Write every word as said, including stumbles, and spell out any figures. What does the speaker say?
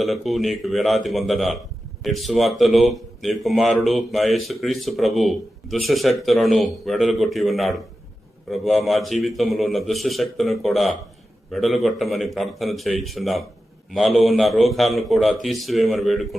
లకు నీకు వేలాది వందనాలు. నేటి సువార్తలో నీ కుమారుడు మా యేసుక్రీస్తు ప్రభు దుష్టశక్తులను వెడలగొట్టి ఉన్నాడు. ప్రభు, మా జీవితంలో ఉన్న దుష్టశక్తులను కూడా వెడలగొట్టమని ప్రార్థన చేయుచున్నాం. మాలో ఉన్న రోగాలను కూడా తీసివేయమని వేడుకుంటున్నాం.